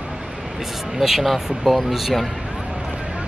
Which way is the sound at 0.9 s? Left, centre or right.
Centre.